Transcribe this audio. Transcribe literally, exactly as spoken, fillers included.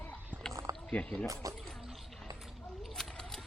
เพียเห็นแล้ว